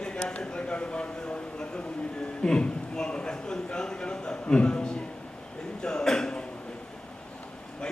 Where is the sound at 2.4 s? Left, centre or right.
Centre.